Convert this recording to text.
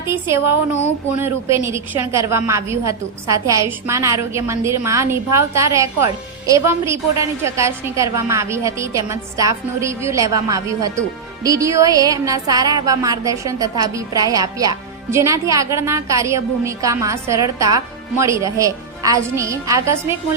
સેવાઓનું પૂર્ણરૂપે નિરીક્ષણ કરવામાં આવ્યું હતું. સાથે આયુષ્માન આરોગ્ય મંદિરમાં નિભાવતા રેકોર્ડ એવં રિપોર્ટની ચકાસણી કરવામાં આવી હતી, તેમજ સ્ટાફનું રિવ્યુ લેવામાં આવ્યું હતું. ડીડીઓએ એમના સારા એવા માર્ગદર્શન તથા અભિપ્રાય આપ્યા, જેનાથી આગળના કાર્ય ભૂમિકામાં સરળતા મળી રહે. આજની આકસ્મિક.